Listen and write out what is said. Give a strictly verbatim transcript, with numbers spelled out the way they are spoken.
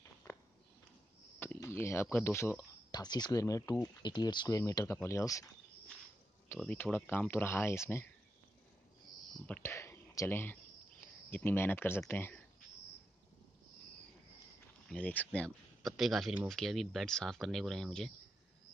तो ये है आपका दो सौ अट्ठासी square metre, two eighty eight square metre का पॉली हाउस। तो अभी थोड़ा काम तो रहा है इसमें, बट चले हैं जितनी मेहनत कर सकते हैं। ये देख सकते हैं आप, पत्ते काफ़ी रिमूव किए, अभी बेड साफ़ करने को रहे हैं मुझे।